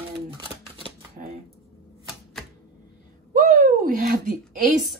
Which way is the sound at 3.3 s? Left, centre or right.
Right.